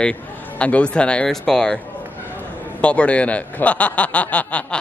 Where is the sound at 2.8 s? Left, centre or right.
Centre.